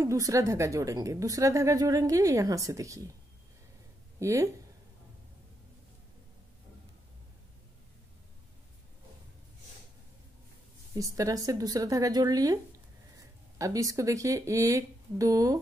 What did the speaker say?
दूसरा धागा जोड़ेंगे, दूसरा धागा जोड़ेंगे यहाँ से। देखिए ये इस तरह से दूसरा धागा जोड़ लिए। अब इसको देखिए 1 2।